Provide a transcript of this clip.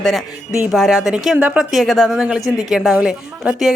ദീപാരാധനയ്ക്ക് എന്താ പ്രത്യേകത എന്ന് നിങ്ങൾ ചിന്തിക്കേണ്ടാവൂലേ? പ്രത്യേകത.